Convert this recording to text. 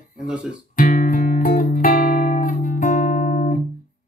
Entonces.